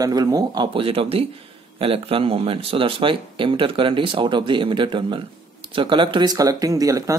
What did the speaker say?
Current will move opposite of the electron movement. So that's why emitter current is out of the emitter terminal. So collector is collecting the electrons.